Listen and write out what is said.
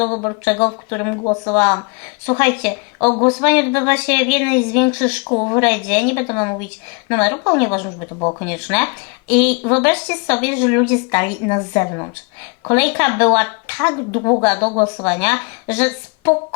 Wyborczego, w którym głosowałam. Słuchajcie, głosowanie odbywa się w jednej z większych szkół w Redzie. Nie będę wam mówić numeru, bo nie uważam, żeby to było konieczne. I wyobraźcie sobie, że ludzie stali na zewnątrz. Kolejka była tak długa do głosowania, że spokojnie.